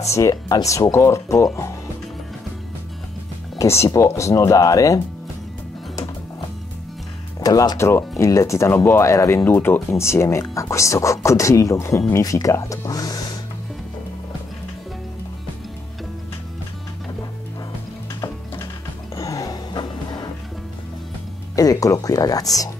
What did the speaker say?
Grazie al suo corpo che si può snodare. Tra l'altro il Titanoboa era venduto insieme a questo coccodrillo mummificato. Ed eccolo qui, ragazzi.